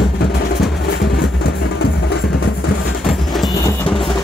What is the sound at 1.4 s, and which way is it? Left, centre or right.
Music, left.